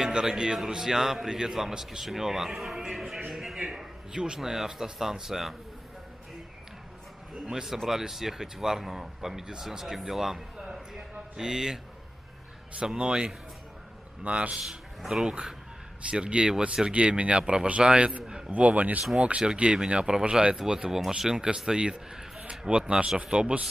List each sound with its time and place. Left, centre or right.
0.0 s a man's voice: centre
3.5 s a sound: centre
4.4 s speech: centre
7.4 s speech: centre
12.8 s speech: centre
15.0 s speech: centre
16.1 s speech: right